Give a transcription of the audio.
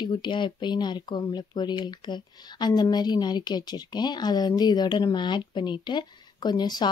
குட்டியாக எப்பயும் நறுக்குவோம்ல பொரியலுக்கு, அந்த மாதிரி நறுக்கி வச்சுருக்கேன். அதை வந்து இதோட நம்ம ஆட் பண்ணிவிட்டு கொஞ்சம்.